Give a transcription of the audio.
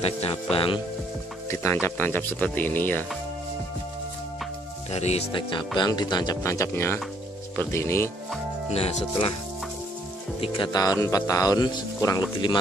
Stek cabang ditancap-tancap seperti ini ya. Dari stek cabang ditancap-tancapnya seperti ini. Nah, setelah 3 tahun, 4 tahun, kurang lebih 5